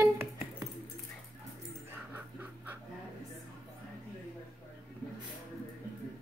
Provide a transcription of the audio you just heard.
That is so funny.